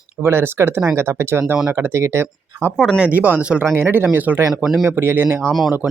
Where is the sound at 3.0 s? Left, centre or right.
Right.